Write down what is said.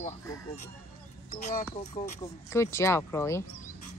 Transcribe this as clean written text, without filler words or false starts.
Go, go, go. Go, go, go, go. Good job, Chloe.